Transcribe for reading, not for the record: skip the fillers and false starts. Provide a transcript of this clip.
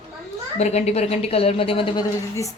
Burgundy burgundy कलरमध्ये मध्ये मध्ये मध्ये दिसते.